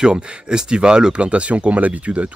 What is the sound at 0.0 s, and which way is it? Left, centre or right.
Speech, centre.